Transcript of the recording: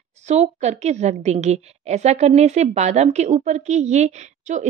सोक करके रख देंगे। ऐसा करने से बादाम के ऊपर की ये जो